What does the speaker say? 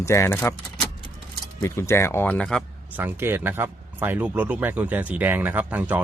ญแจนะครับ บิดกุญแจ on นะครับ สังเกตนะครับ ไฟรูปรถรูปแม่กุญแจสีแดงนะครับ ทางจอ